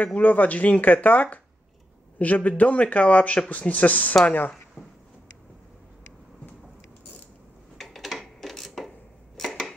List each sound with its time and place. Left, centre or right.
0.0 s speech: left
7.7 s a sound: centre
9.4 s dishes: centre